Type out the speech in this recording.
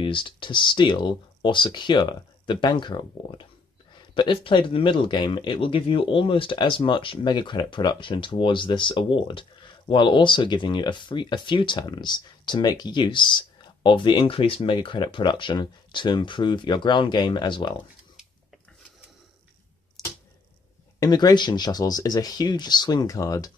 Used to steal or secure the Banker Award. But if played in the middle game, it will give you almost as much megacredit production towards this award, while also giving you a few turns to make use of the increased megacredit production to improve your ground game as well. Immigration Shuttles is a huge swing card.